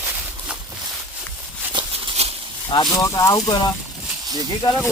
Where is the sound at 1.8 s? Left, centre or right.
Centre.